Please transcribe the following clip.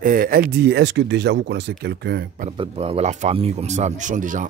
Elle dit, est-ce que déjà vous connaissez quelqu'un, la famille comme ça, qui sont déjà